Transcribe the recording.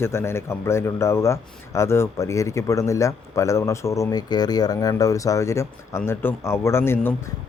തന്നെ അതിന് കംപ്ലൈൻറ്റ് ഉണ്ടാവുക, അത് പരിഹരിക്കപ്പെടുന്നില്ല. പലതവണ ഷോറൂമിൽ കയറി ഇറങ്ങേണ്ട ഒരു സാഹചര്യം. എന്നിട്ടും അവിടെ നിന്നും.